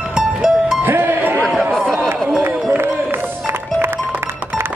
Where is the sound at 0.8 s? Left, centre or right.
Right.